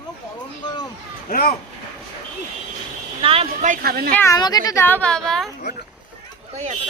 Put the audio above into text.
গরম গরম। না, বোকাই খাবে না। হ্যাঁ, আমাকে তো দাও বাবা। বোকাই এতটা।